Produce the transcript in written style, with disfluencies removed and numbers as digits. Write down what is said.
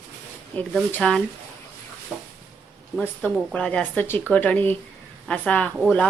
एकदम छान मस्त मोकळा, जास्त चिकट आणि असा ओला.